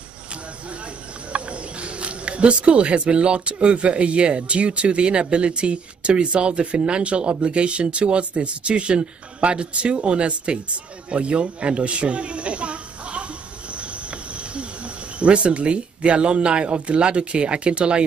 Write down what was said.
The school has been locked over a year due to the inability to resolve the financial obligation towards the institution by the two owner states, Oyo and Osun. Recently, the alumni of the Ladoke Akintola